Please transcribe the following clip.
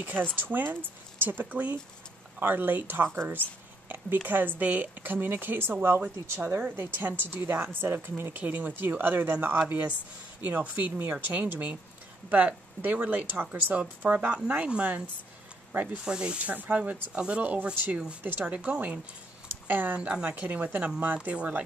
Because twins typically are late talkers because they communicate so well with each other. They tend to do that instead of communicating with you, other than the obvious, you know, feed me or change me. But they were late talkers. So for about 9 months, right before they turned, probably was a little over 2, they started going. And I'm not kidding, within a month, they were like